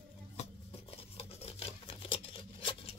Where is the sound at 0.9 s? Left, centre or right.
Left.